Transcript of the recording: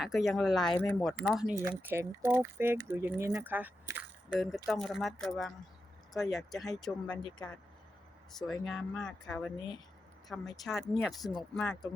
ก็ยังละลายไม่หมดเนาะนี่ยังแข็งโป๊กเป๊กอยู่อย่างนี้นะคะ เดินก็ต้องระมัดระวัง ก็อยากจะให้ชมบรรยากาศ สวยงามมากค่ะวันนี้ธรรมชาติเงียบสงบมากตรง